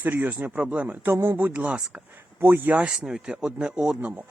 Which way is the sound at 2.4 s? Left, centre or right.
Right.